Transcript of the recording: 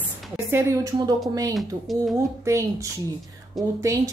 Terceiro e último documento, o utente. O utente.